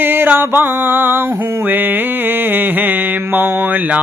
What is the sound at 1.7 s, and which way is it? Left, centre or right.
Mantra, right.